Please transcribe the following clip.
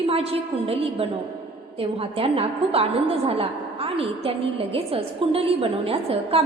माझी कुंडली बनव. तेव्हा त्यांना खूप आनंद झाला आणि त्यांनी लगेचच कुंडली बनवण्याचं काम.